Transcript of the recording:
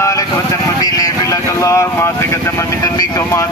لك وفتحا مبينا ليغفر لك الله ما تقدم من ذنبك وما.